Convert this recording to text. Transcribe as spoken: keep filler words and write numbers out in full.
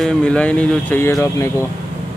मिला ही नहीं जो चाहिए था अपने को।